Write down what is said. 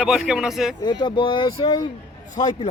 বয়স কেমন আছে? এটা বয়স ওই 6 প্লাস।